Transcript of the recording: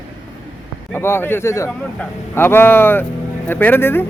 അപ്പോൾ അപ്പോൾ പേരെന്തേത്?